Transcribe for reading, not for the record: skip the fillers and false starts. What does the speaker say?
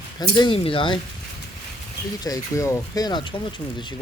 밴댕입니다. 일기자 있고요. 회나 초무침으로 드시고.